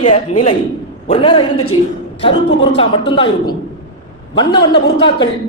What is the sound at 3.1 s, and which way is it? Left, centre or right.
Speech, centre.